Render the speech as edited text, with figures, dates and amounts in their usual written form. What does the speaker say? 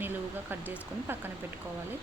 నిలువుగా కట్ చేసుకుని పక్కన పెట్టుకోవాలి.